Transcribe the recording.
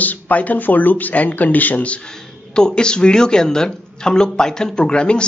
Python for loops and conditions. तो इस video के अंदर हम लोग पाइथन प्रोग्रामिंग।